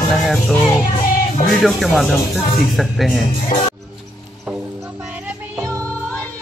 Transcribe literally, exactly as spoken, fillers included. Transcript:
है तो वीडियो के माध्यम से सीख सकते हैं।